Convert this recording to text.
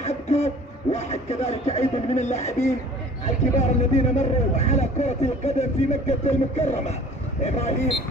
عبدو، واحد كذلك أيضا من اللاعبين الكبار الذين مروا على كرة القدم في مكة المكرمة، إبراهيم.